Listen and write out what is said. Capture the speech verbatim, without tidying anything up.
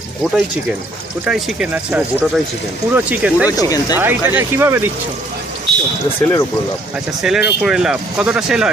গোটাই চিকেন। গোটাই চিকেন, আচ্ছা। পুরো গোটাটাই চিকেন। পুরো চিকেন, তাই তো? চিকেন, তাই তো? আড়াই টাকায় কিভাবে দিচ্ছ? এটা সেলের ওপরে লাভ। আচ্ছা, সেলের ওপরে লাভ। কতটা সেল হয়?